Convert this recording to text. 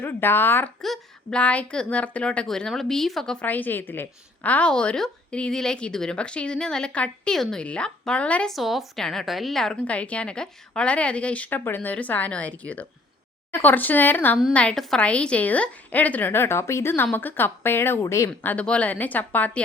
ഒരു dark black നിറത്തിലോട്ടൊക്കെ വരും. നമ്മൾ ബീഫൊക്കെ ഫ്രൈ ചെയ്യത്തില്ലേ, ആ ഒരു രീതിയിലേക്ക് ഇത് വരും. പക്ഷേ ഇതിന് നല്ല കട്ടിയൊന്നുമില്ല, വളരെ സോഫ്റ്റാണ് കേട്ടോ. എല്ലാവർക്കും കഴിക്കാനൊക്കെ വളരെയധികം ഇഷ്ടപ്പെടുന്ന ഒരു സാധനമായിരിക്കും ഇത്. കുറച്ച് നേരം നന്നായിട്ട് ഫ്രൈ ചെയ്ത് എടുത്തിട്ടുണ്ട് കേട്ടോ. അപ്പോൾ ഇത് നമുക്ക് കപ്പയുടെ കൂടെയും അതുപോലെ തന്നെ ചപ്പാത്തി.